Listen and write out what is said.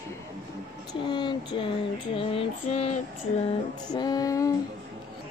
Dun, dun, dun, dun, dun, dun.